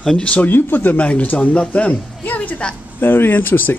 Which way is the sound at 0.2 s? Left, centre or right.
Left.